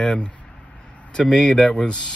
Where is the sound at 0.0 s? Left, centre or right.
Left.